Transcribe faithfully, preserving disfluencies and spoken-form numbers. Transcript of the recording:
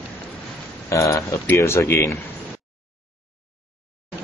uh, appears again.